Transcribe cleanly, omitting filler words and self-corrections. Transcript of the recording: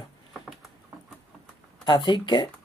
Así que.